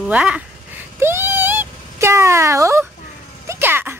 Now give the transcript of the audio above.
Dua, tiga. Oh, tiga.